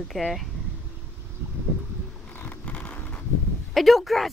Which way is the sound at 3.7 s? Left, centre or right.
Centre.